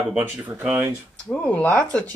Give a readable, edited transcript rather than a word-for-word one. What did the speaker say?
A bunch of different kinds. Ooh, lots of